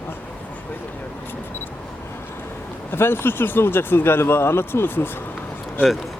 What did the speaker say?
Efendim, suç duyurusunda bulunacaksınız galiba. Anlatır mısınız? Evet.